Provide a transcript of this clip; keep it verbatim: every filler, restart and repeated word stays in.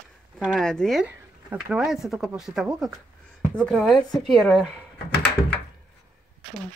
Вторая дверь открывается только после того, как закрывается первая. Вот.